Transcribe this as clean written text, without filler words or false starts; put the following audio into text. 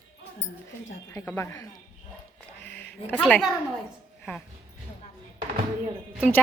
आहे का बघा, कसला आहे? हा, तुमच्या.